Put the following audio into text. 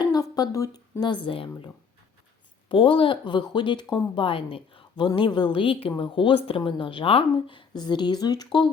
Впадуть на землю. В поле виходять комбайни. Вони великими гострими ножами зрізують колосся.